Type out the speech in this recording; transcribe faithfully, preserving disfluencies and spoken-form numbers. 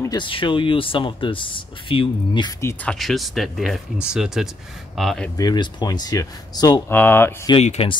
Let me just show you some of the few nifty touches that they have inserted uh, at various points here. So uh, here you can